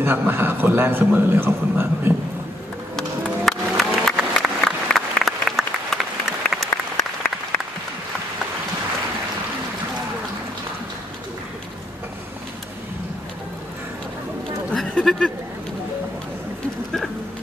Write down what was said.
ทักมาหาคนแรกเสมอเลยขอบคุณมากพี่